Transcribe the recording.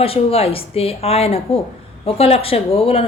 పశువుగా ఇస్తే ఆయనకు 1,00,000 గోవులను.